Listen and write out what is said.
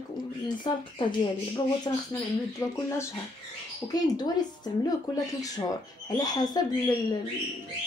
ننسى القطة ديالي. البرغوث راه خصنا نعملو الدواء كل شهر، وكاين الدواء اللي تستعملوه كل 3 شهور على حسب.